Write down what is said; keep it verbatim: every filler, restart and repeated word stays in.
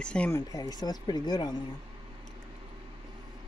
Salmon patty, so it's pretty good on there.